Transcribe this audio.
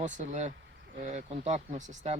Вносили контактну систему.